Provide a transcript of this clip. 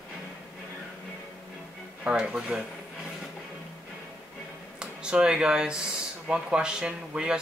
Alright, we're good. So hey guys, one question. What do you guys